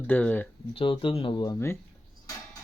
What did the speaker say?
দেবে, যৌতুক নেবো আমি।